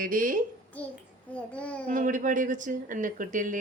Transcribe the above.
ഒന്നും കൂടി പാടിയ കൊച്ച്. അന്നക്കുട്ടിയല്ലേ.